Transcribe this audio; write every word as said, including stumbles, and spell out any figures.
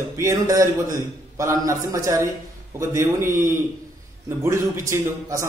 పేరుంటే సరిపోతుంది. పలానా నరసింహాచారి ఒక దేవుని గుడి చూపించిండు. అసలు.